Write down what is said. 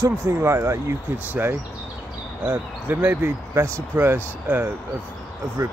Something like that, you could say. There may be better prayers of.